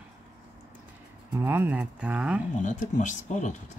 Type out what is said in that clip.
Moneta. No, monetek masz sporo tutaj.